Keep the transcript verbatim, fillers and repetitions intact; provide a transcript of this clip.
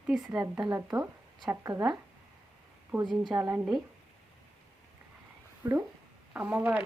భక్తి శ్రద్ధలతో చక్కగా పూజించాలండి. ఇప్పుడు అమ్మవారి.